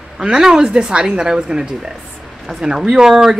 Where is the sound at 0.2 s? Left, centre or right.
Centre.